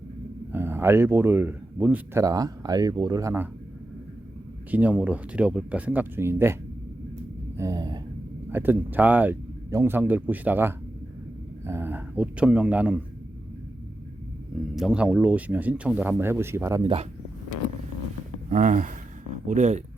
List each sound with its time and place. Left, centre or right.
0.5 s speech: centre
4.7 s speech: centre
7.5 s a sound: centre
8.4 s speech: centre
14.8 s speech: centre; by 17.1 s right
18.5 s speech: right